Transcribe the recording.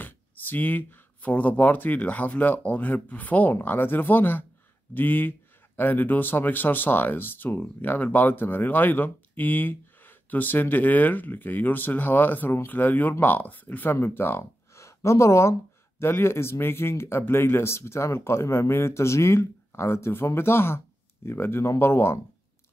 C. For the party، للحفلة، on her phone، على تليفونها. D. And do some exercise too، يعمل بعض التمارين أيضا. E. To send air، لكي يرسل الهواء through، من خلال، your mouth، الفم بتاعه. Number 1، داليا is making a playlist، بتعمل قائمة من التشغيل على التليفون بتاعها، يبقى دي number 1.